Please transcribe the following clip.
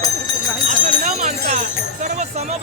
असं न मानता सर्व सम.